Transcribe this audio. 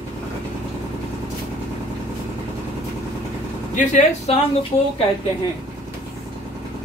जिसे सांगपो कहते हैं।